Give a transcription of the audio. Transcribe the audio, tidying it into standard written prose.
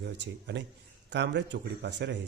છે અને કામરેજ ચોકડી પાસે રહે.